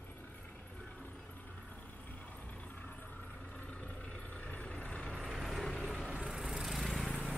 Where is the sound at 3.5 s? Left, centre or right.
Left.